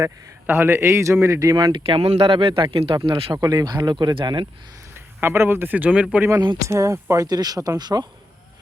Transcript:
তাহলে এই জমির ডিমান্ড কেমন দাঁড়াবে তা কিন্তু আপনারা সকলেই ভালো করে জানেন। আবার বলতেছি, জমির পরিমাণ হচ্ছে 35 শতাংশ।